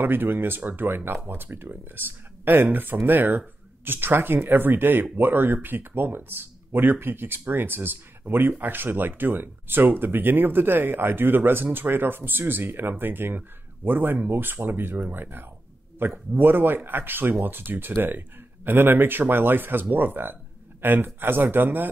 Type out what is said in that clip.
To be doing this or do I not want to be doing this? And from there, just tracking every day, what are your peak moments? What are your peak experiences? And what do you actually like doing? So the beginning of the day, I do the resonance radar from Susie, and I'm thinking, what do I most want to be doing right now? Like, what do I actually want to do today? And then I make sure my life has more of that. And as I've done that,